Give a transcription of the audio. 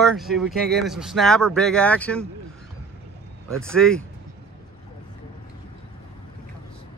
See if we can't get into some snapper, big action. Let's see.